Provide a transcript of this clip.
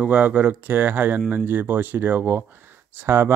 누가 그렇게 하였는지 보시려고 사방.